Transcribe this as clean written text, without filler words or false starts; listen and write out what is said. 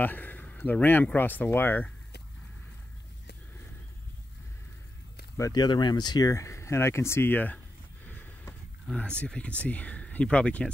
The ram crossed the wire, but the other ram is here, and I can see, let's see if you can see. You probably can't.